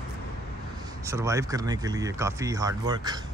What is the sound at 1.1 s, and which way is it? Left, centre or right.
Speech, centre.